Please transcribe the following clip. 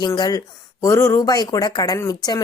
செய்யுங்கள். ஒரு ரூபாய் கூட கடன் மிச்சம்.